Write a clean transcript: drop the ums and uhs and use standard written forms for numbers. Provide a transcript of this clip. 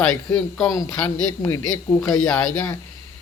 ส่เครื่องกล้อง 1000x 10,000x กูขยายได้